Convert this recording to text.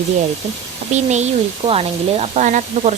ആയിരിക്കും. അപ്പോൾ ഈ നെയ്യ് ഉരുക്കുവാണെങ്കിൽ അപ്പോൾ അതിനകത്തുനിന്ന് കുറച്ച്.